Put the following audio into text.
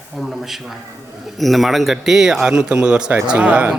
ஓம் நம சிவாய. இந்த மடம் கட்டி 650 வருஷம் ஆயிடுச்சுங்களா?